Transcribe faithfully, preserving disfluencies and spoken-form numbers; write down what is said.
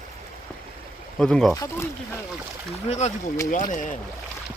어딘가? 차돌인지 해가지고 요 안에.